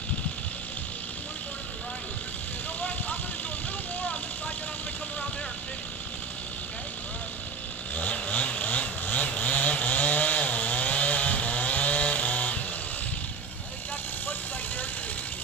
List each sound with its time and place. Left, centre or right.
7.9 s chainsaw: left